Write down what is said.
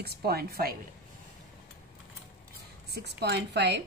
6.5. 6.5.